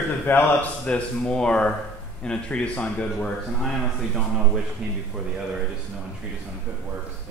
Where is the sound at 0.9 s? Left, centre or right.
Centre.